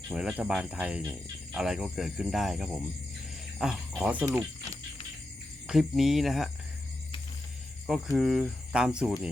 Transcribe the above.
หวยรัฐบาลไทยเนี่ยอะไรก็เกิดขึ้นได้ครับผม อ้าวขอสรุป คลิปนี้นะฮะ ก็คือตามสูตรนี่